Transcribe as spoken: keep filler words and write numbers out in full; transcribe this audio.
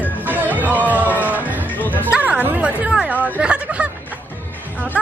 어, 따로 앉는 걸 싫어해요. 그래가지고 어,